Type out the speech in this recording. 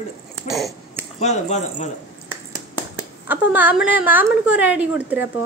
போதும் போதும் போதும். அப்போ மாமனுக்கு ஒரு அடி கொடுத்துரு. அப்போ.